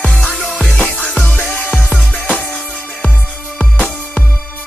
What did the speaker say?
I know the East is the best.